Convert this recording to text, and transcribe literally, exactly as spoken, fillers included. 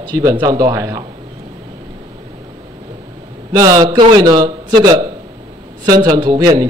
基本上都还好。那各位呢，这个生成图片，你。